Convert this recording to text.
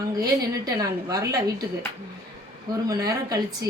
அங்கேயே நின்றுட்டேன் நான், வரல வீட்டுக்கு. ஒரு மணி நேரம் கழித்து.